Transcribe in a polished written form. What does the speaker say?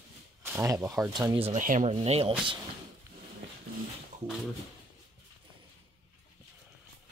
I have a hard time using a hammer and nails. Core.